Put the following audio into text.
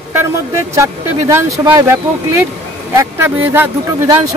তার মধ্যে 4টে বিধানসভায় ব্যাপক লিড, দুটো বিধানসভা।